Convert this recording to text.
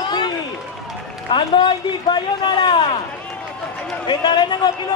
Andoaindik Baionara! Eta lehenengo.